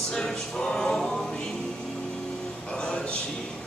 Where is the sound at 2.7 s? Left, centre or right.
Left.